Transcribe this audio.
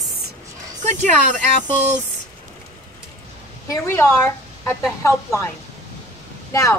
Good job, apples. Here we are at the helpline. Now,